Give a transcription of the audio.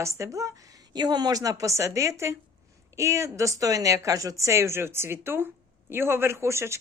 Стебла, його можна посадити. І достойно, я кажу, цей вже в цвіту, його верхушечка.